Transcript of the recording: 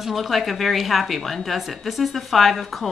Doesn't look like a very happy one, does it? This is the Five of Coins.